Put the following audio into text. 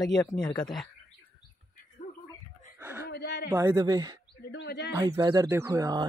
लगी अपनी हरकत है। By the way भाई वेदर देखो यार।